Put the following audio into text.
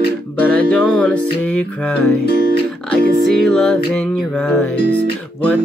But I don't wanna see you cry. I can see love in your eyes. What